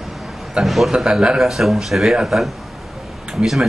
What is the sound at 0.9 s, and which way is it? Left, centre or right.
A man's voice, centre.